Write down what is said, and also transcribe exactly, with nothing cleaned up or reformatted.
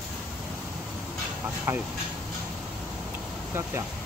ผัดไทย แซ่บๆ